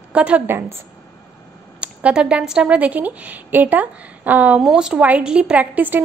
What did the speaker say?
Kathak dance. Kathak ড্যান্সটা আমরা দেখিনি, এটা most widely practised in.